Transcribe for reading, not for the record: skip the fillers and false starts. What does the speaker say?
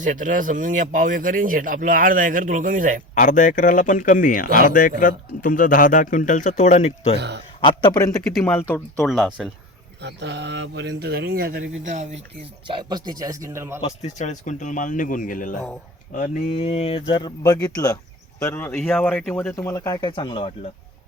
क्षेत्र समजून घ्या पाव एकर येईन शेट, आपलं अर्धा एकर थोडं कमीच आहे. अर्धा एकराला पण कमी आहे. अर्धा एकरात तुमचा 10-10 क्विंटलचा तोडा निघतोय. आतापर्यंत किती माल तोडला असेल? आतापर्यंत धरून घ्या तरी बी 10, 20, 30, 40, 35-40 क्विंटल माल. 35-40 क्विंटल माल निघून गेलेला आहे. हो. आणि जर बघितलं तर ह्या व्हरायटीमध्ये तुम्हाला काय काय चांगलं वाटलं?